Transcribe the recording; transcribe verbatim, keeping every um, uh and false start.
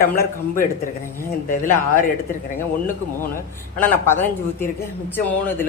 Tumbler கம்பு எடுத்துருக்கிறேங்க. இந்த இதில் ஆறு எடுத்துருக்கிறேங்க. ஒன்றுக்கு மூணு. ஆனால் நான் பதினஞ்சு ஊற்றிருக்கேன். மிச்சம் மூணு இதில்.